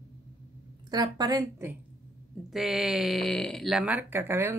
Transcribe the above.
Transparente de la marca Cabello.